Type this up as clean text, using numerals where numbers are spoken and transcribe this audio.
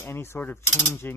Any sort of changing.